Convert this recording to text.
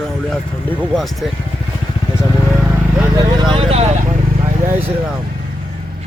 लावली. आज थंडी खूप असते, त्याच्यामुळे लावले प्रॉपर. जय श्रीराम.